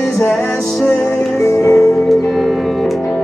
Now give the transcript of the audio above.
Ashes.